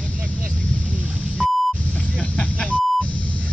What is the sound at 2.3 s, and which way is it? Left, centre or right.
Beep, left.